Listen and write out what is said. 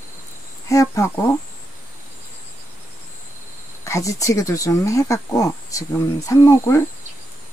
해협하고 가지치기도 좀 해갖고 지금 삽목을.